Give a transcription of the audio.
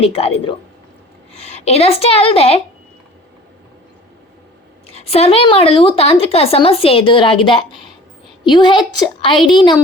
ಕಿಡಿಕಾರಿದರು. ಇದಷ್ಟೇ ಅಲ್ಲದೆ ಸರ್ವೆ ಮಾಡಲು ತಾಂತ್ರಿಕ ಸಮಸ್ಯೆ ಎದುರಾಗಿದೆ. UHID.